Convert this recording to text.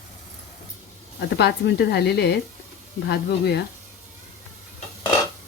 आता 5 मिनटं झालेले आहेत, भात बघूया.